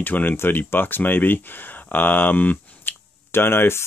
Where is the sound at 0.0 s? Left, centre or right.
Left.